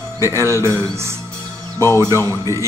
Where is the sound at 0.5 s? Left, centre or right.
Right.